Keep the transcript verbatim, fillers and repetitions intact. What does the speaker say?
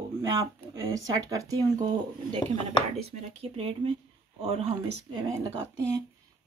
मैं आप सेट करती हूँ उनको। देखें, मैंने ब्रेड इसमें रखी है प्लेट में और हम इसमें लगाते हैं।